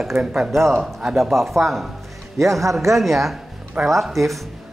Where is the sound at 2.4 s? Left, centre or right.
Right.